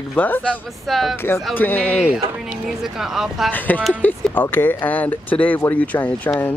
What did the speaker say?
Bless. What's up, what's up? Okay, It's El Renee, El Renee Music on all platforms. Okay, and today, what are you trying? You're trying